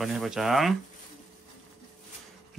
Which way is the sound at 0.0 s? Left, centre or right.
Centre.